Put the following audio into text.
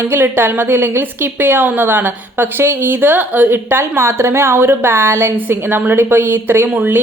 എങ്കിൽ ഇട്ടാൽ മതി, അല്ലെങ്കിൽ സ്കിപ്പ് ചെയ്യാവുന്നതാണ്. പക്ഷേ ഇത് ഇട്ടാൽ മാത്രമേ ആ ഒരു ബാലൻസിങ്, നമ്മളുടെ ഇപ്പോൾ ഈ ഇത്രയും ഉള്ളി.